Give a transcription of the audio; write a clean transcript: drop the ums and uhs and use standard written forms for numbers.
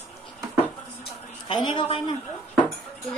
Kain na ikaw, kain na.